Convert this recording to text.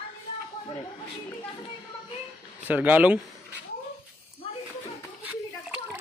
Sir Galong.